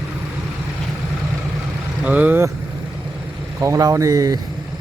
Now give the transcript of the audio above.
เออ ของเรานี่